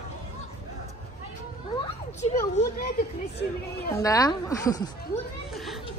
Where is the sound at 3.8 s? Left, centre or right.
Centre.